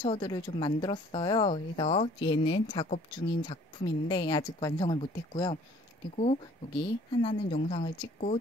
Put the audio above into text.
들을 좀 만들었어요. 그래서 뒤에는 작업 중인 작품인데 아직 완성을 못했고요. 그리고 여기 하나는 영상을 찍고.